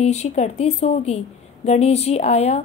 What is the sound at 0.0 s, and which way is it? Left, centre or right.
Speech, left.